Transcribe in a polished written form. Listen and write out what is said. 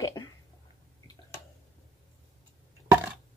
Okay.